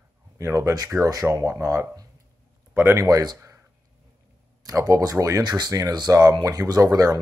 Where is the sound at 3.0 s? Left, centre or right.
Right.